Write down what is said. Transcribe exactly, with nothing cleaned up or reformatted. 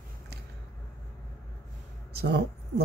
So.